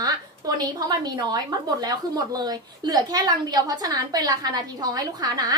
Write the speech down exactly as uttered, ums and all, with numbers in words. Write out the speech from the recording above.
ตัวนี้เพราะมันมีน้อยมันหมดแล้วคือหมดเลย เหลือแค่ลังเดียวเพราะฉะนั้นเป็นราคานาทีทองให้ลูกค้านะ